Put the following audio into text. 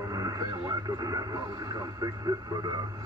Don't understand why it took them that long to come fix it, but.